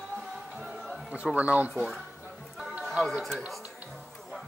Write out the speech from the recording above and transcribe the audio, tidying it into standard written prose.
That's what we're known for. How does it taste?